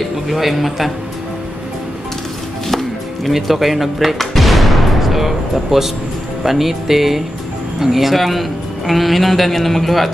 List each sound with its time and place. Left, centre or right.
0.3 s a man's voice: centre
2.7 s music: centre
6.4 s a man's voice: centre